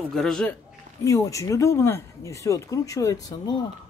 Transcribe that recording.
В гараже не очень удобно, не все откручивается, но